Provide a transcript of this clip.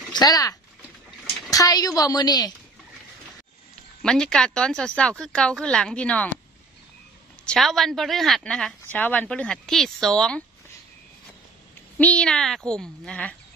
ใช่ล่ะ ไข่อยู่บ่มื้อนี้ บรรยากาศตอนเช้าๆ คือเก่าคือหลังพี่น้อง เช้าวันพฤหัสนะคะ เช้าวันพฤหัสที่ 2 มีนาคมนะคะ